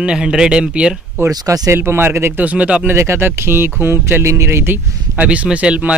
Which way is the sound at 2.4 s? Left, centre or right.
Right.